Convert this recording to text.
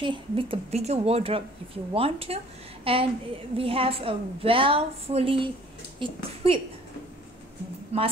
Make a bigger wardrobe if you want to, and we have a well fully equipped.